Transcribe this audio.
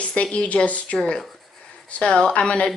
That you just drew. So I'm going to